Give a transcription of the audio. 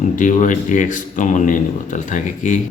Dy dx common নিয়ে নিব, তাহলে থাকে কি?